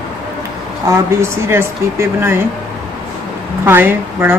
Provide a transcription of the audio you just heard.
आप भी इसी रेसिपी पे बनाएं, खाएं, बड़ा।